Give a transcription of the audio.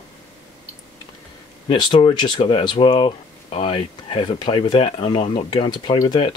Net storage, just got that as well. I haven't played with that and I'm not going to play with that.